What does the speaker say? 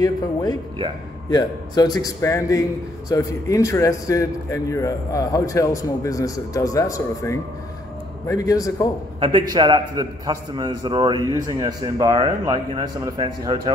Per week? Yeah. Yeah, so it's expanding. So if you're interested and you're a hotel small business that does that sort of thing, maybe give us a call. A big shout out to the customers that are already using us in Byron, like, you know, some of the fancy hotels.